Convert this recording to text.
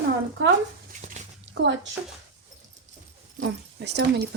Нанка. Клатчик. О, ось це мені.